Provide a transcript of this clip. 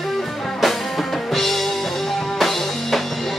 (no speech)